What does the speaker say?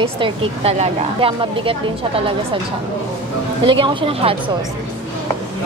Oyster cake talaga. Kaya mabigat din siya talaga sa tiyan. Nilagyan ko siya ng hot sauce.